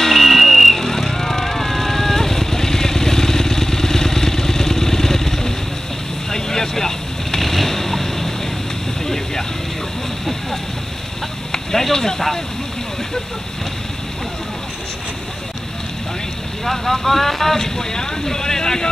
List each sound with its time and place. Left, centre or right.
0.0 s vehicle: centre
0.7 s vehicle: centre
7.4 s boat: centre
9.0 s vehicle: centre
11.5 s a sound: centre
16.6 s boat: centre